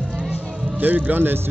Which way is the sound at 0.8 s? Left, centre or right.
Right.